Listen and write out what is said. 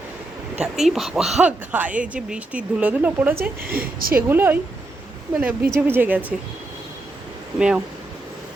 এই বাবা, গায়ে যে বৃষ্টির ধুলো ধুলো পড়েছে সেগুলোই মানে ভিজে ভিজে গেছে। ম্যাও।